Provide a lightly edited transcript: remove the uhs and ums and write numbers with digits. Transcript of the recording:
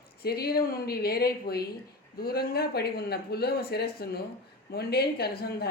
శరీరం నుండి వేరైపోయి దూరంగా పడి ఉన్న పులోమ శిరస్సును మొండేనికి.